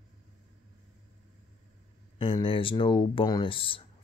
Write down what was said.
And there's no bonus.